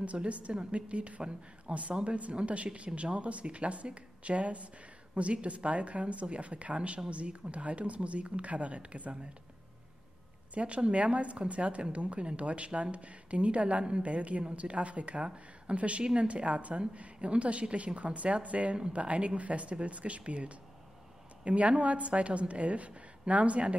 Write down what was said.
Solistin und Mitglied von Ensembles in unterschiedlichen Genres wie Klassik, Jazz, Musik des Balkans sowie afrikanischer Musik, Unterhaltungsmusik und Kabarett gesammelt. Sie hat schon mehrmals Konzerte im Dunkeln in Deutschland, den Niederlanden, Belgien und Südafrika, an verschiedenen Theatern, in unterschiedlichen Konzertsälen und bei einigen Festivals gespielt. Im Januar 2011 nahm sie an der